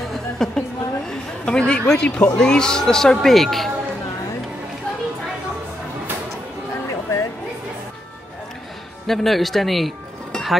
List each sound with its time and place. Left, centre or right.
0.0 s a sound: centre
2.3 s speech: centre
6.7 s music: left
9.0 s speech: centre